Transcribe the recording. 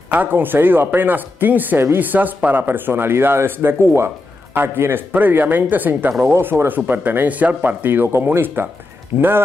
Ha concedido apenas 15 visas para personalidades de Cuba, a quienes previamente se interrogó sobre su pertenencia al Partido Comunista. Nada.